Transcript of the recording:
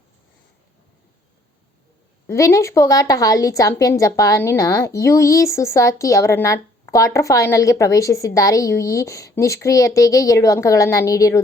ವಿನೇಶ್ ಫೋಗಟ್ ಹಾಲಿ champion ಜಪಾನಿನ ಯುಯಿ ಸುಸಾಕಿ ಅವರನ್ನು quarter ಫೈನಲ್ಗೆ ಪ್ರವೇಶಿಸಿದ್ದಾರೆ. ಯುಯಿ ನಿಷ್ಕ್ರಿಯತೆಗೆ 2 ಅಂಕಗಳನ್ನು ನೀಡಿರುವುದು.